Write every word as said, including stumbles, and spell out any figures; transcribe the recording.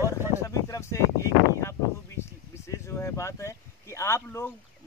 और हम सभी तरफ से एक ही आप लोगों को विशेष जो है बात है कि आप लोग।